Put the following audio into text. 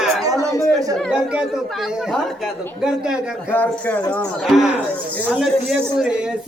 గరకాయ తొక్కే. గరకాయ గరకాయ. అలా తీయకూర.